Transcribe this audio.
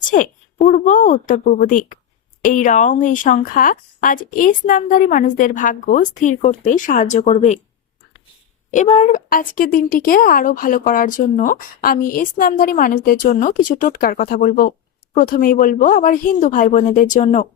পূর্ব ও উত্তর পূর্ব দিক। এই রং, এই সংখ্যা আজ এস নামধারী মানুষদের ভাগ্য স্থির করতে সাহায্য করবে। এবার আজকের দিনটিকে আরও ভালো করার জন্য আমি এস নামধারী মানুষদের জন্য কিছু টোটকার কথা বলবো। প্রথমেই বলবো আমার হিন্দু ভাই বোনেদের জন্য।